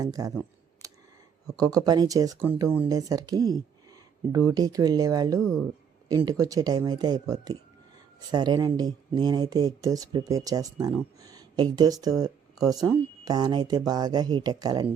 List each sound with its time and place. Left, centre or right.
0.0 s speech: centre